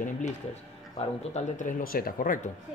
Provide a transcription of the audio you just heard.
Tienen blisters para un total de 3 losetas, ¿correcto?